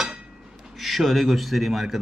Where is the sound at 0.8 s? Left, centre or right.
Centre.